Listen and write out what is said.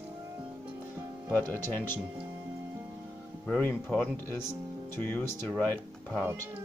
But attention, very important is to use the right part.